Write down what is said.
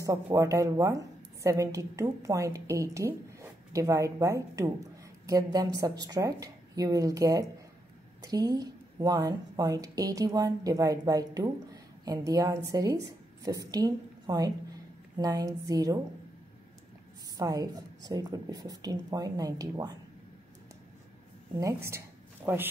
For quartile 1, 72.80 divided by 2. Get them subtract, you will get 31.81 divided by 2, and the answer is 15.905. So it would be 15.91. Next question.